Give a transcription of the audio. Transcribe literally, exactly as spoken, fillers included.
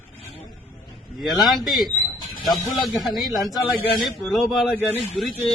ఎలాంటి డబ్బులకు కానీ, లంచాలకు కానీ, ప్రలోభాలకు కానీ గురి చేయ.